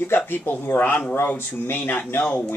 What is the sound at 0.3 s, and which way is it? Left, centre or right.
Speech, left.